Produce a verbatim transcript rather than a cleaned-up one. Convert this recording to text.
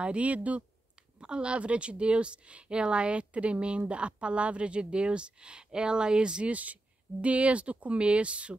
Marido. A palavra de Deus, ela é tremenda. A palavra de Deus, ela existe desde o começo.